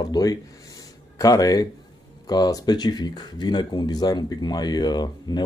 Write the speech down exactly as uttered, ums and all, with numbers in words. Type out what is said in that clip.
doi, care, ca specific, vine cu un design un pic mai uh,